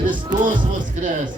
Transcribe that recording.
Христос Воскрес!